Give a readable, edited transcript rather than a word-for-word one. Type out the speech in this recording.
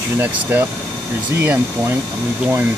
Your next step, your Z endpoint, I'm going